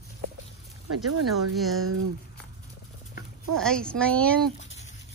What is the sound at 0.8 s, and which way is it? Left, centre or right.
Speech, right.